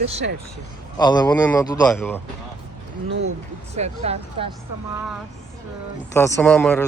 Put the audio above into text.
Дешевші. Але вони на Дудаєва. Ну, це та ж сама. Та сама мережа.